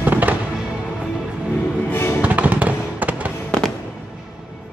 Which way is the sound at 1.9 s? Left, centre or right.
Left.